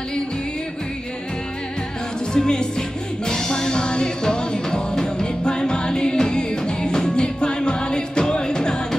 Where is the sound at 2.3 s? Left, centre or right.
Centre.